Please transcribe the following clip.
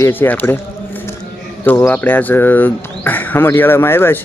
છીએ આપણે. તો આપણે આજ હમઢિયાળામાં આવ્યા.